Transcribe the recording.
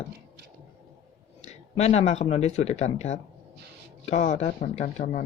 เมื่อนำมาคำนวณด้วยสูตรเดียวกันครับ ก็ได้ผลการคำนวณ